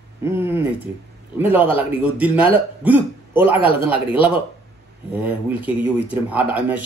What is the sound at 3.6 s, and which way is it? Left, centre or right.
Speech, centre.